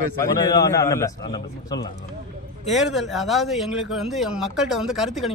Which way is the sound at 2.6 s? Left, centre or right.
Centre.